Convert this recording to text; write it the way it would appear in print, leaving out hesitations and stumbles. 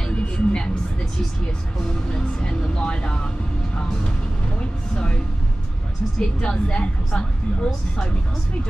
And it maps the GPS coordinates and the LiDAR points. So it does that, but also because we